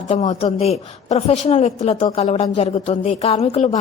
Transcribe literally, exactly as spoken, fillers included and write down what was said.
అర్థమవుతుంది. ప్రొఫెషనల్ వ్యక్తులతో కలవడం జరుగుతుంది. కార్మికులు.